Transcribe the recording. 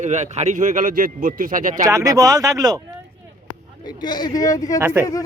খারিজ হয়ে গেল যে 32,000 চাকরি বহাল থাকলো। আস্তে।